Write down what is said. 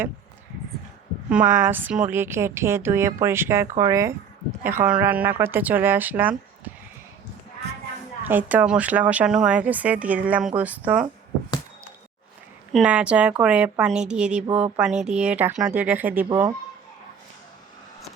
মাছ মুরগি কেটে ধুয়ে পরিষ্কার করে এখন রান্না করতে চলে আসলাম। এই তো মশলা কষানো হয়ে গেছে, দিয়ে দিলাম গোস্ত। নাড়াচাড়া করে পানি দিয়ে দিব, পানি দিয়ে ঢাকনা দিয়ে রেখে দিব।